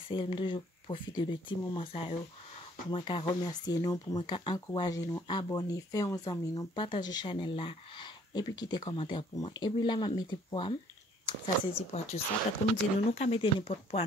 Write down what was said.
M toujou pwofite de ti moman sa yo pou mwen ka remèsye nou, pou mwen ka ankouraje nou abòne, fè yon zanmi nou, pataje chanèl la, epi kite kòmantè pou mwen. Epi la m ap mete pwa m. Sa se ti pwa tou sa. Tankou m di nou, nou ka mete nenpòt pwa.